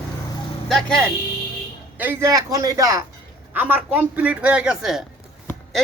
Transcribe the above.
দেখেন এই যে এখন এটা আমার কমপ্লিট হয়ে গেছে।